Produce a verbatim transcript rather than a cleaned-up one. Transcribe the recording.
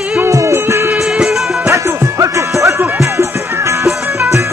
Two.